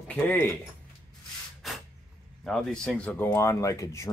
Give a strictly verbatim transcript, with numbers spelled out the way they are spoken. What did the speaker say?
Okay. Now these things will go on like a dream.